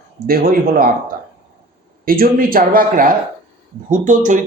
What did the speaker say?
দেহই হলো আত্মা। এই জন্যই চার্বাকরা ভূত।